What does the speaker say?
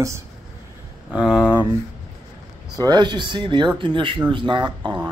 So as you see, the air conditioner's not on.